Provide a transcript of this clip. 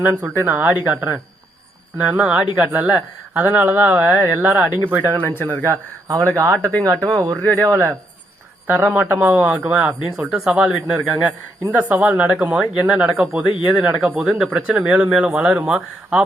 என்னன்னு சொல்லிட்டு நான் ஆடி காட்டுறேன். நான் என்ன ஆடி காட்டல, அதனால தான் அவ எல்லாரும் அடங்கி போயிட்டாங்கன்னு நினச்சின்னு இருக்கா. அவளுக்கு ஆட்டத்தையும் காட்டுவேன், ஒரேடியாக அவளை தரமாட்டமாகவும் ஆக்குவேன் அப்படின்னு சொல்லிட்டு சவால் விட்டுன்னு இருக்காங்க. இந்த சவால் நடக்குமா, என்ன நடக்க போகுது, ஏது நடக்க போகுது, இந்த பிரச்சனை மேலும் மேலும் வளருமா?